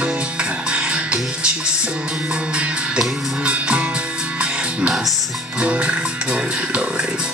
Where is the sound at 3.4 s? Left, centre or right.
Right.